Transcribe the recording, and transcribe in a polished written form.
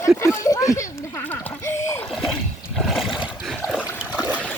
না।